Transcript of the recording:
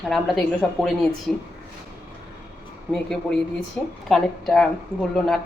আর আমরা তো এগুলো সব পরে নিয়েছি, মেয়েকেও পরিয়ে দিয়েছি। কানেরটা বললো না।